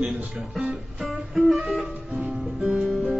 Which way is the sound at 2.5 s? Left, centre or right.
Right.